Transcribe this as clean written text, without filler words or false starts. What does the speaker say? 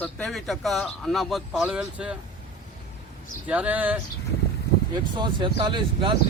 27% અનામત ફાળવેલ છે. જ્યારે 146 જ્ઞાતિ.